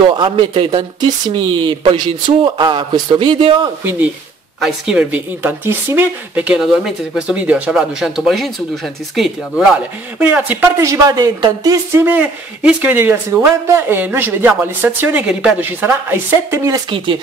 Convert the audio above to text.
A mettere tantissimi pollici in su a questo video, quindi a iscrivervi in tantissimi, perché naturalmente se questo video ci avrà 200 pollici in su, 200 iscritti, naturale. Quindi ragazzi, partecipate in tantissimi, iscrivetevi al sito web e noi ci vediamo all'estrazione che, ripeto, ci sarà ai 7000 iscritti.